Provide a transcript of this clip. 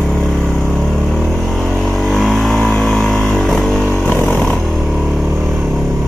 (no speech)